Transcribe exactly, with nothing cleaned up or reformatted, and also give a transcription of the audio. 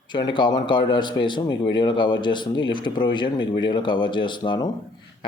చూడండి, common corridor space మీకు వీడియోలో కవర్ చేస్తుంది. లిఫ్ట్ ప్రొవిజన్ మీకు వీడియోలో కవర్ చేస్తున్నాను.